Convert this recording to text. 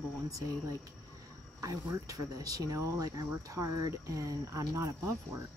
And say, like, I worked for this, you know, like I worked hard and I'm not above work.